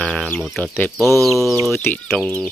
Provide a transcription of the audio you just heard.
Mus rau tej puag tim roob.